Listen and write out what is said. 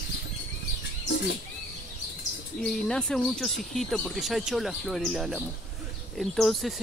Sí. Y nacen muchos hijitos porque ya echó la flor el álamo. Entonces.